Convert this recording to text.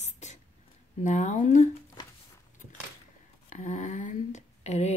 Noun and.